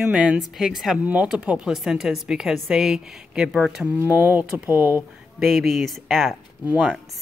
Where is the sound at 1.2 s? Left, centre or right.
Centre.